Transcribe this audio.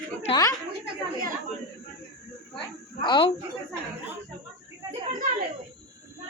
हा औ.